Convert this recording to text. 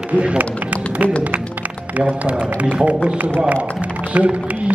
Défense Mélodie. Et enfin, ils vont recevoir ce prix.